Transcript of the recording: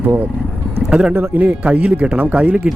അപ്പോൾ അത് രണ്ടും ഇനി കയ്യിൽ കിട്ടണം. കയ്യിൽ.